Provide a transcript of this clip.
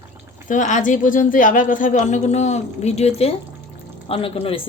তো আজ এই পর্যন্তই, আবার কথা হবে অন্য কোনো ভিডিওতে, অন্য কোনো রেসিপি।